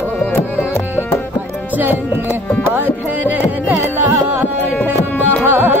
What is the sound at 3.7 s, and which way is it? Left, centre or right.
Music, right.